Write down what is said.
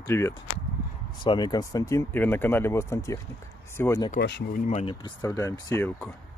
Привет! С вами Константин и вы на канале Бостон Техник. Сегодня к вашему вниманию представляем сеялку.